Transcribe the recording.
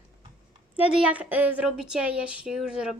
Wtedy jak zrobicie, jeśli już zrobicie,